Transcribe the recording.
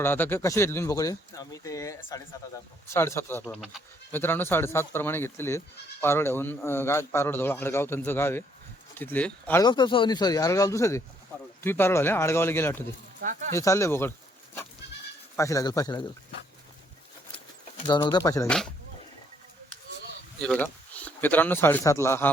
आता कसे घेतले तुम्ही बोकडे? आम्ही ते 7,500. 7,500 प्रमाणे. मित्रांनो, 7.5 प्रमाणे घेतलेले आहेत. पारोड्याहून, गाव पारोड्याजवळ आडगाव त्यांचं गाव आहे तिथले. आडगाव कसं नाही, सॉरी, आडगाव दुसरं ते. तुम्ही पारोड आले, आडगावला गेले वाटतं ते. हे चालले बोकड. पाचशे लागेल, पाचशे लागेल, जाऊ नका, पाचशे लागेल. हे बघा मित्रांनो, 7.5ला हा.